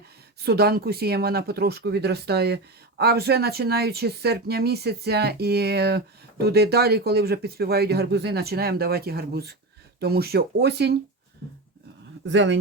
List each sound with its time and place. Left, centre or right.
0.4 s speech: right
12.2 s speech: right